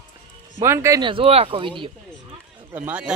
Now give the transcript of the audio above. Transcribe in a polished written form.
બંધ કરીને જો આખો વિડીયો. આપણે માતા.